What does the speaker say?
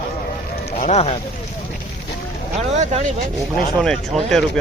1976 રૂપિયા.